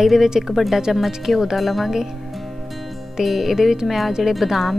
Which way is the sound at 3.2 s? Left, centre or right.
Centre.